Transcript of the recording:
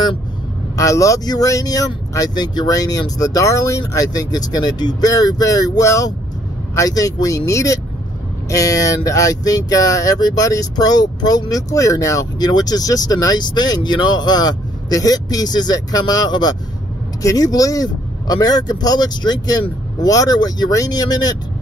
I love uranium. I think uranium's the darling. I think it's going to do very, very well. I think we need it. And I think everybody's pro-nuclear now, you know, which is just a nice thing. You know, the hit pieces that come out about, can you believe American public's drinking water with uranium in it?